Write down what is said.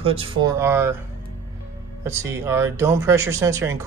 Puts for our, let's see, our dome pressure sensor and